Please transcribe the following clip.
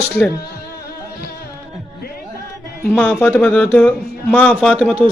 আসলেন। মা ফাতেমা।